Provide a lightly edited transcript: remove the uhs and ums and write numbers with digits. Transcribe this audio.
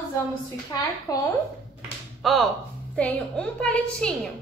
Nós vamos ficar com, ó, tenho um palitinho.